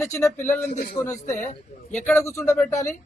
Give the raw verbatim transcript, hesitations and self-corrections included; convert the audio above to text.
చిన్న పిల్లలను తీసుకొని వస్తే ఎక్కడ కూర్చుండబెట్టాలి?